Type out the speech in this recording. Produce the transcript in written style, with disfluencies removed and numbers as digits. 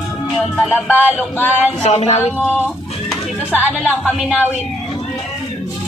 Yun, Talaba, Lukan, Sa Caminawit. Alimango. Dito sa ano lang, Caminawit.